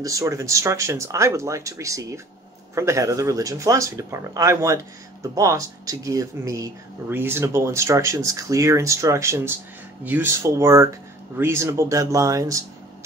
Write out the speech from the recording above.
The sort of instructions I would like to receive from the head of the religion philosophy department. I want the boss to give me reasonable instructions, clear instructions, useful work, reasonable deadlines.